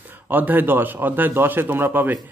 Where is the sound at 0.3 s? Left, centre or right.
Right.